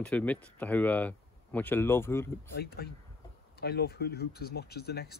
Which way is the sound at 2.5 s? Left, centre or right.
Left.